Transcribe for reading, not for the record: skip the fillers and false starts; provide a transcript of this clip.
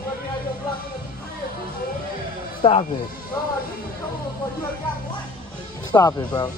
Stop it. Stop it, bro.